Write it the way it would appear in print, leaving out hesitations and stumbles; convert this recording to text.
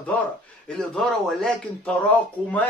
الإدارة، ولكن تراكمات.